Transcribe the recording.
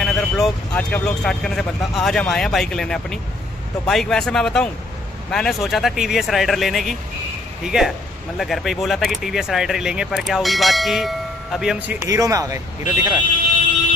Another blog. आज का blog start करने से पहले आज हम आए हैं बाइक लेने अपनी। तो बाइक वैसे मैं बताऊं, मैंने सोचा था TVS rider लेने की, ठीक है, मतलब घर पे ही बोला था कि TVS rider ही लेंगे, पर क्या हुई बात की अभी हम हीरो में आ गए। हीरो दिख रहा है।